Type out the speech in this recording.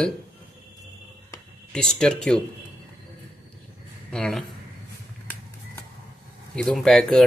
Twister cube ആണ്. ഇതും pack.